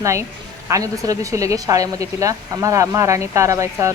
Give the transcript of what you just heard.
नाही. आणि दुसऱ्या दिवशी लगेच शाळेमध्ये तिला महाराणी ताराबाईचा.